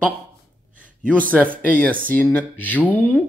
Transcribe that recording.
Youssef et Yassine jouent.